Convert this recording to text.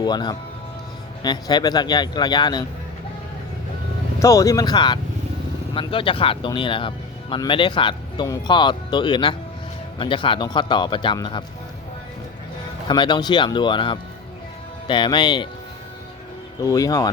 นะครับ นะใช้ไปสักระยะหนึ่ง โซ่ที่มันขาด มันก็จะขาดตรงนี้แหละครับ มันไม่ได้ขาดตรงข้อตัวอื่นนะ มันจะขาดตรงข้อต่อประจำนะครับ ทำไมต้องเชื่อมดูนะครับ แต่ไม่ ดูยี่ห้อ